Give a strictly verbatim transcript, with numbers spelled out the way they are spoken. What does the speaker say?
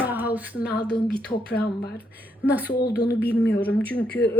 Bauhaus'tan aldığım bir toprağım var. Nasıl olduğunu bilmiyorum çünkü.